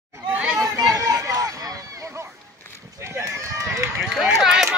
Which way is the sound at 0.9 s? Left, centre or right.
Right.